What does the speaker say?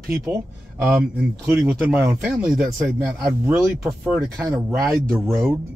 People, including within my own family, that say, man, I'd really prefer to kind of ride the road.